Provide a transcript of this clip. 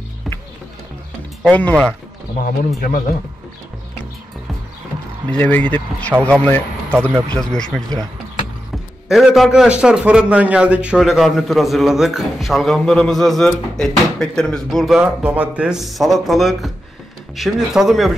10 numara. Ama hamuru mükemmel değil mi? Biz eve gidip şalgamla tadım yapacağız. Görüşmek üzere. Evet arkadaşlar, fırından geldik. Şöyle garnitür hazırladık. Şalgamlarımız hazır. Etli ekmeklerimiz burada. Domates, salatalık. Şimdi tadım yapacağız.